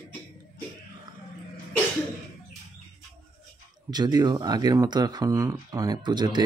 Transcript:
যদিও আগের মতো এখন মানে পুজোতে।